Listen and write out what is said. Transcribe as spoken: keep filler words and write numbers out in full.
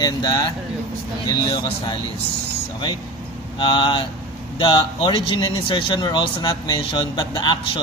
And the iliocostalis. Okay? Uh, the origin and insertion were also not mentioned, but the action.